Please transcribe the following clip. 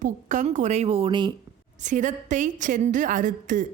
புக்கங் குறைவோனே. சிரத்தைச் சென்று அறுத்து.